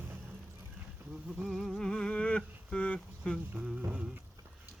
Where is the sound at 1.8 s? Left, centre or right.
Centre.